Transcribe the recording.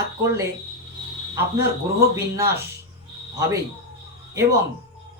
করলে আপনার গ্রহ বিন্যাস হবেই এবং।